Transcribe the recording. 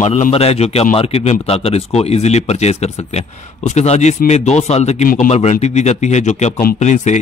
Model number है, जो कि आप मार्केट में बताकर इसको इजीली परचेज कर सकते हैं। उसके साथ जी इसमें 2 साल तक की मुकम्मल वारंटी दी जाती है, जो कि आप कंपनी से।